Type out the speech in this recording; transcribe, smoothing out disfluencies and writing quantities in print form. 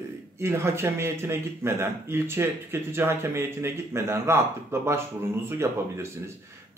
İl hakem heyetine gitmeden, ilçe tüketici hakem heyetine gitmeden rahatlıkla başvurunuzu yapabilirsiniz.